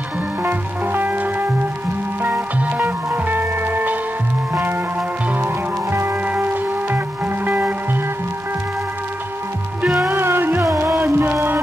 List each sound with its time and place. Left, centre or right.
0.4 s music: right
5.4 s music: right
6.2 s music: right
10.0 s music: right